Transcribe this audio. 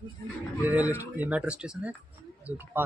ये metro station है जो कि पास।